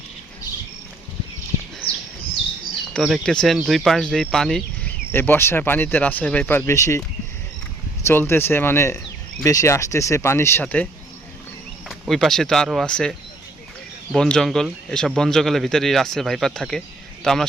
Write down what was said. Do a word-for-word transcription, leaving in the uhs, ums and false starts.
তো দেখতেছেন দুই পাশ দিয়ে পানি, এই বর্ষায় পানিতে রাসেল ভাইপার বেশি চলতেছে, মানে বেশি আসতেছে পানির সাথে। ওই পাশে তো আরও আছে বন জঙ্গল, এসব বন জঙ্গলের ভিতরেই রাসেল ভাইপার থাকে। তো আমরা।